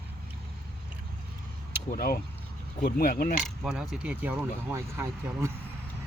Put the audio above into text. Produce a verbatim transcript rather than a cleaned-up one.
ขูดเอา ขูดเมือกมันนะ บ่แล้วสิเทเจียวลงนี่ก็ห้อยคายเจียวลง